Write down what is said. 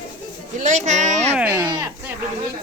กินเลยค่ะ โอ้ย แซ่บแซ่บดี